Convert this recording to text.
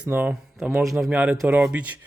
No, to można w miarę to robić.